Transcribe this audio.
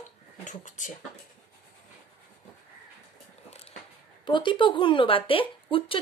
ঢুকছে। প্রতীপ ঘূর্ণবাতে উচ্চ